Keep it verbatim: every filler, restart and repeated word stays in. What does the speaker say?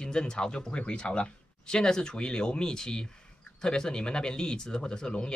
认巢，就不会回巢了。现在是处于流蜜期，特别是你们那边荔枝或者是龙眼。